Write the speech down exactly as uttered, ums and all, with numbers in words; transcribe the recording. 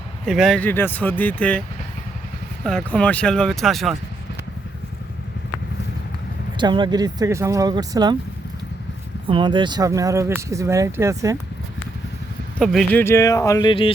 এই ভ্যারাইটিটা সৌদিতে কমার্শিয়ালভাবে চাষ হয়। এটা আমরা গ্রিস থেকে সংগ্রহ করছিলাম। আমাদের সামনে আরও বেশ কিছু ভ্যারাইটি আছে। তো ভিডিওটি অলরেডি।